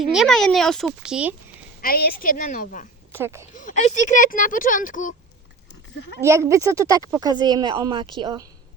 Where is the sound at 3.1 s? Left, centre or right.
Centre.